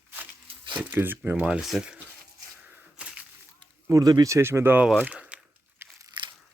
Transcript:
Evet, gözükmüyor maalesef. Burada bir çeşme daha var.